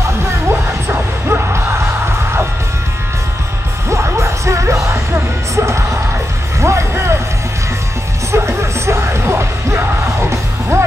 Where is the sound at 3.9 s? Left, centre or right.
Right.